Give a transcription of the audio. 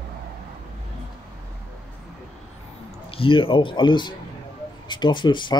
Hier auch alles Stoffe, Farben.